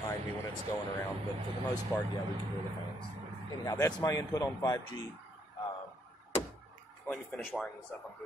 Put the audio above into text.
Behind me when it's going around, but for the most part, yeah, we can hear the fans. Anyhow, that's my input on 5G. Let me finish wiring this up. I'm